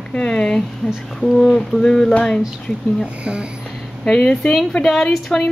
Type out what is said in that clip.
Okay, there's a cool blue line streaking up from it. Ready to sing for Daddy's 29?